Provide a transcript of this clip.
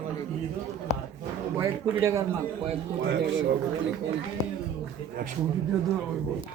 কয়েক কোটি টাকার মাল, কয়েক কোটি টাকার, অনেক অনেক। 100 কোটি টাকা তো।